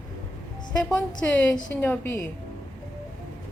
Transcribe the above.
세 번째 신엽이.